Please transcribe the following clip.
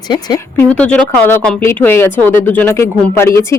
পিহু তোজোরও খাওয়া দাওয়া কমপ্লিট হয়ে গেছে, ওদের দুজনকে ঘুম পাড়িয়েছি।